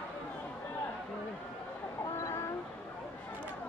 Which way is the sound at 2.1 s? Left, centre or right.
Left.